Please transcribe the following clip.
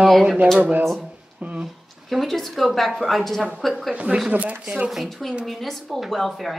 No, it never will. Can we just go back for, I just have a quick question. We can go back to anything. So between municipal welfare,